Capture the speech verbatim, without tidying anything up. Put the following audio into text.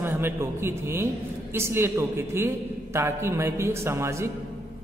हमें टोकी थी, इसलिए टोकी थी ताकि मैं भी एक सामाजिक।